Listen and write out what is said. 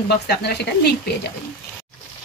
বক্সে আপনারা সেটা লিঙ্ক পেয়ে যাবেন।